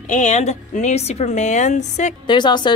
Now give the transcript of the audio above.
And New Superman 6. There's also